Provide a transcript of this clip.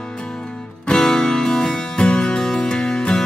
(no speech)